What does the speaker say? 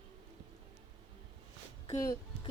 คือ